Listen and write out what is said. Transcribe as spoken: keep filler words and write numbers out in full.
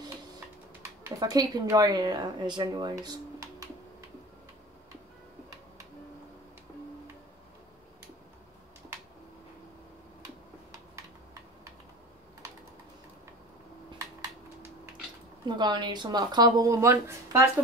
If I keep enjoying it, as anyways. I'm gonna need some more cobble and one. That's